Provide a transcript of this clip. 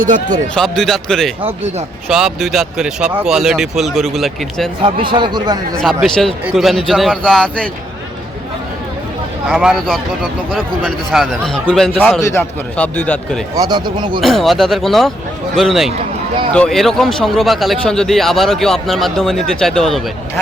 দুই দাঁত করে। সব দুই দাঁত করে। সব দুই দাঁত। সব দুই দাঁত করে, সব সব দুই কোয়ালিটি ফুল গরুগুলা কিনছেন। 26 সালে কুরবানির জন্য। 26 সাল কুরবানির এই তিন জন্য। চারবার যা আছে আমার যত্ন টত্ন করে কুরবানিতে ছাড়া যাবে। সব কুরবানিতে ছাড়া দুই দাঁত করে। সব দুই দাঁত করে। অদাঁতের কোনো গরু নেই। অদাঁতের কোনো গরু নাই। তো এরকম সংগ্রহ বা কালেকশন যদি আবারও কেউ আপনার মাধ্যমে নিতে চায়, দেওয়া যাবে?